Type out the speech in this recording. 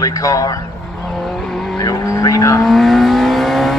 Car, the old Fina.